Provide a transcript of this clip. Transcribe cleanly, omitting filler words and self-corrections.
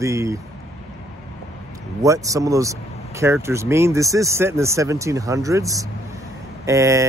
What some of those characters mean. This is set in the 1700s, and